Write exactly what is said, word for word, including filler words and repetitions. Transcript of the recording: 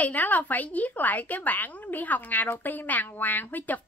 Thì đó là phải viết lại cái bản đi học ngày đầu tiên đàng hoàng, phải chụp.